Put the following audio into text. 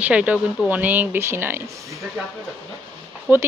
শাড়িটাও কিন্তু অনেক বেশি নাইস। প্রতি।